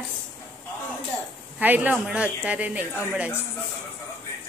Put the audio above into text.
હા, એટલે હમણાં, અત્યારે નહીં, હમણાં જ.